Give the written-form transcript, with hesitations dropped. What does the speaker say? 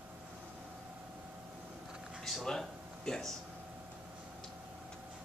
You still there? Yes.